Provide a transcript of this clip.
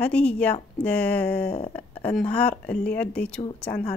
هذه هي النهار اللي عديته تاع نهار.